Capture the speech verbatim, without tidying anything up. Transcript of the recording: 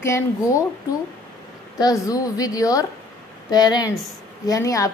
Can go to the zoo with your parents, यानी आप।